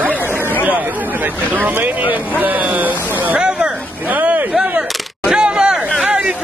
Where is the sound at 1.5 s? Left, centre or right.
Right.